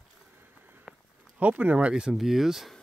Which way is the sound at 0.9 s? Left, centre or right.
Centre.